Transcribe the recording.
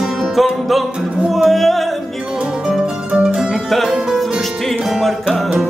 Com dom de boêmio, tens o destino marcado.